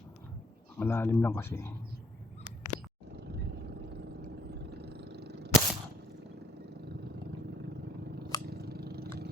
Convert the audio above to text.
Malalim lang kasi.